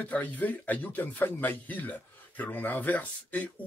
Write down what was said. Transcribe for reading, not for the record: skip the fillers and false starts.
Est arrivé à You Can Find My Heel, que l'on inverse et où.